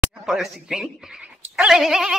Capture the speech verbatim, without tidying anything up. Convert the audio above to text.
Aparece quem?